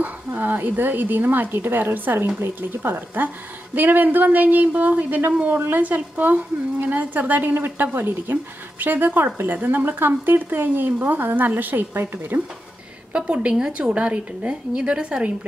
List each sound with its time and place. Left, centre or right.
0.0 s a woman's voice: right
13.1 s a woman's voice: right